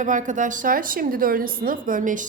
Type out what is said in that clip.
Merhaba arkadaşlar. Şimdi 4. sınıf bölme